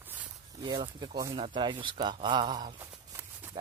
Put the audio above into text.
E ela fica correndo atrás dos cavalos.